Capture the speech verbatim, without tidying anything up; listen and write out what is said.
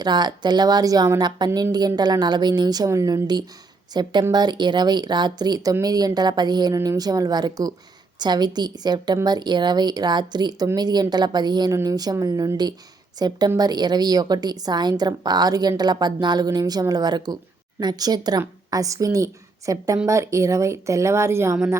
రా తెల్లవారుజామున పన్నెండు గంటల నలభై నిమిషముల నుండి సెప్టెంబర్ ఇరవై రాత్రి తొమ్మిది గంటల పదిహేను నిమిషముల వరకు. చవితి సెప్టెంబర్ ఇరవై రాత్రి తొమ్మిది గంటల పదిహేను నిమిషముల నుండి సెప్టెంబర్ ఇరవై ఒకటి సాయంత్రం ఆరు గంటల పద్నాలుగు నిమిషముల వరకు. నక్షత్రం అశ్విని సెప్టెంబర్ ఇరవై తెల్లవారుజామున.